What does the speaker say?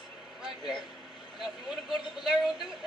Right here. Now, if you want to go to the Bolero and do it,